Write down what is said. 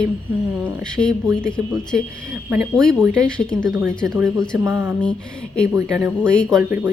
সেই বই দেখে বলছে, মানে ওই বইটাই সে কিন্তু ধরেছে, ধরে বলছে মা আমি এই বইটা নেবো, এই গল্পের বই।